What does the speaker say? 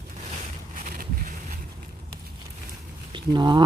พี่น้อ